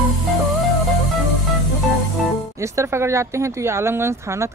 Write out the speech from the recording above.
इस तरफ अगर जाते हैं तो ये आलमगंज थाना।